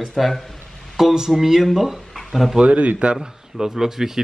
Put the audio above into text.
Está consumiendo para poder editar los vlogs viejitos.